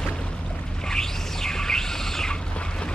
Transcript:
(no speech)